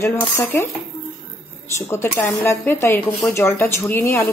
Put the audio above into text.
জল ভাব থাকে, শুকোতে টাইম লাগবে, তাই এরকম করে জলটা ঝরিয়ে নিয়ে আলু।